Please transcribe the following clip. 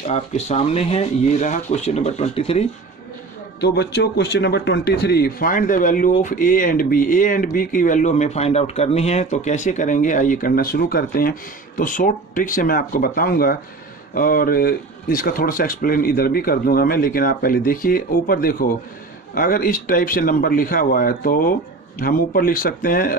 आपके सामने है, ये रहा क्वेश्चन नंबर 23। तो बच्चों question number 23, find the value of a and b। A and b की वैल्यू हमें फाइंड आउट करनी है, तो कैसे करेंगे, आइए करना शुरू करते हैं। तो शॉर्ट ट्रिक से मैं आपको बताऊंगा और इसका थोड़ा सा एक्सप्लेन इधर भी कर दूंगा मैं, लेकिन आप पहले देखिए ऊपर देखो, अगर इस टाइप से नंबर लिखा हुआ है तो हम ऊपर लिख सकते हैं।